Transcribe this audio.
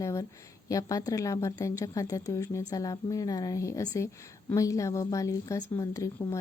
या पात्र लाभार्थ्यांच्या खात्यात योजनेचा लाभ मिळणार आहे, असे महिला व बालविकास मंत्री कुमारी.